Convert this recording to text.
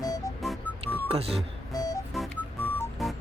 끝까지.